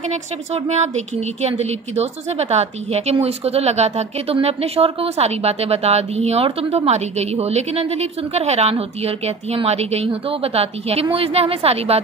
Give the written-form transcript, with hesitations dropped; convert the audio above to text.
Next episode में आप देखेंगे कि अंदलीब की दोस्त उसे बताती है कि मुइज़ को तो लगा था कि तुमने अपने शौहर को वो सारी बातें बता दी हैं और तुम तो मारी गई हो, लेकिन अंदलीब सुनकर हैरान होती है और कहती है मारी गई हूँ। तो वो बताती है कि मुइज़ ने हमें सारी बात।